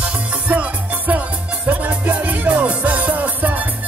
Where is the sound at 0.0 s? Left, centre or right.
Right.